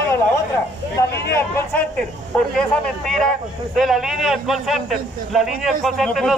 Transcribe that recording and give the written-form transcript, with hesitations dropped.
La otra, la línea del call center. ¿Por qué esa mentira de la línea del call center? La línea del call center no.